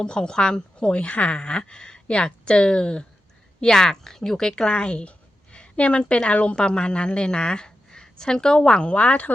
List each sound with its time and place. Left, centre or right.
0.0 s a woman's voice: centre